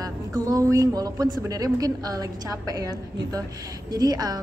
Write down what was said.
Glowing walaupun sebenarnya mungkin lagi capek ya gitu. Jadi.